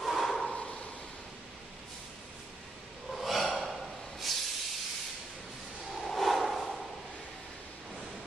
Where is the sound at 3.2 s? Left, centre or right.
Centre.